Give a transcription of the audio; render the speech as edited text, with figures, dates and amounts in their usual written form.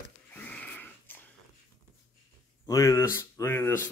Look at this. Look at this.